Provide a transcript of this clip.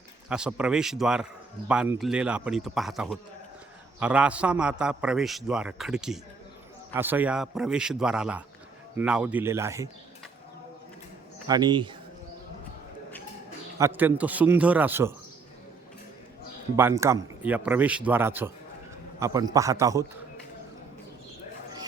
असं प्रवेशद्वार बांधलेलं आपण इथं पाहत आहोत. रासामाता प्रवेशद्वार खडकी असं या प्रवेशद्वाराला नाव दिलेलं आहे आणि अत्यंत सुंदर असं बांधकाम या प्रवेशद्वाराचं आपण पाहत आहोत.